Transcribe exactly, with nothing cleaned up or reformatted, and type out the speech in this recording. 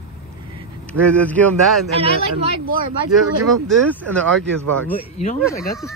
Okay, let's give him that and, and, And I like and mine more. Mine's cooler. Give, give him this and the Arceus box. Wait, you know how much I got this?